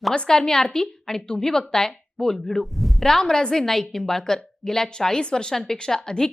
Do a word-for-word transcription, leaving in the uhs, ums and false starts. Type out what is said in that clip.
नमस्कार, मी आरती आणि तुम्ही बघताय बोल भिडू. रामराजे नाईक निंबाळकर गेल्या चाळीस वर्षांपेक्षा अधिक.